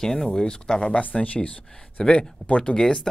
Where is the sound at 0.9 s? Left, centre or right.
Left.